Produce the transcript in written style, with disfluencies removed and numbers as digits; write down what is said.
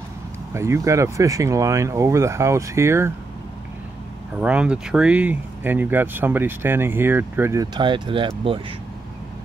Now you've got a fishing line over the house here, around the tree, and you've got somebody standing here ready to tie it to that bush.